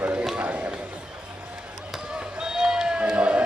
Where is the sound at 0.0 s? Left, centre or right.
Right.